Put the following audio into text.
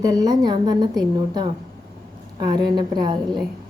ഇതെല്ലാം ഞാൻ തന്നെ തിന്നൂട്ടോ, ആരും എന്നെ പ്രാഗല്ലേ.